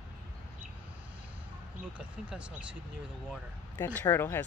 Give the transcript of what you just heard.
Look, I think I saw seed near the water. That turtle has